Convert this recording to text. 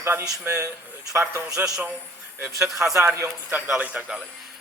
Nazywaliśmy czwartą Rzeszą, przed Chazarią i tak dalej, i tak dalej.